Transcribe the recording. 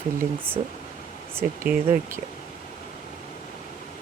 Fillings set ചെയ്ത് വയ്ക്കുക.